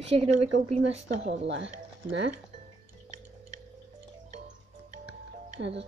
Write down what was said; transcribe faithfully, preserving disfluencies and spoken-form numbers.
Všechno vykoupíme z tohohle, ne? Ne, to.